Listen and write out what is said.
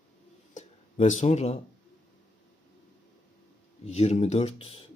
Ve sonra 24.